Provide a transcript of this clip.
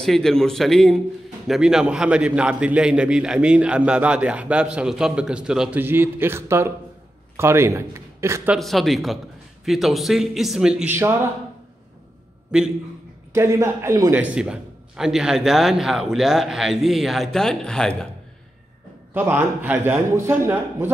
سيد المرسلين نبينا محمد بن عبد الله النبي الأمين. أما بعد يا أحباب، سنطبق استراتيجية اختر قرينك، اختر صديقك في توصيل اسم الإشارة بالكلمة المناسبة. عندي هذان، هؤلاء، هذه، هاتان، هذا. طبعا هذان مثنى.